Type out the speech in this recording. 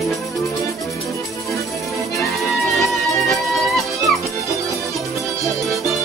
(no speech)